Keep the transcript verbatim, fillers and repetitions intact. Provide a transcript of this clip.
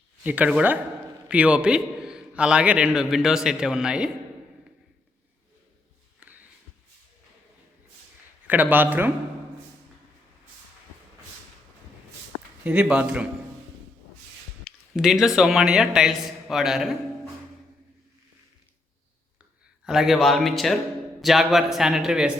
ఇక్కడ కూడా పిఓపి, అలాగే రెండు విండోస్ అయితే ఉన్నాయి. ఇక్కడ బాత్రూమ్, ఇది బాత్రూమ్. దీంట్లో సోమానియా టైల్స్ వాడారు. అలాగే wall mixture, jaguar sanitary వేస్తారు.